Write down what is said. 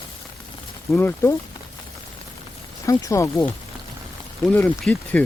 오늘 또 상추하고 오늘은 비트.